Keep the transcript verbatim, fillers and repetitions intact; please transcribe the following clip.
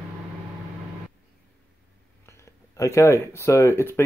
Okay, so it's been